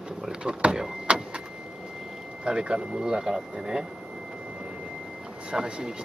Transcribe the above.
これ取ってよ。誰かのものだからってね、探しに来